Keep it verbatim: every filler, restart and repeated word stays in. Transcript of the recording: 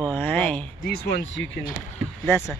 Boy. These ones you can. That's a,